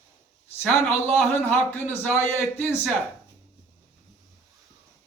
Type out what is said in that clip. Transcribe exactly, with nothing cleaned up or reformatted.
Sen Allah'ın hakkını zayi ettinse.